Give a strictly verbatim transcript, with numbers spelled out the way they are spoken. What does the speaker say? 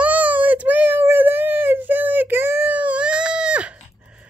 It's way over there, silly girl. Ah!